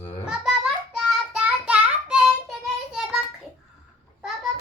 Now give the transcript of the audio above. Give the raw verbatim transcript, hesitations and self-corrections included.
Baba bak da da da da da bak. Baba.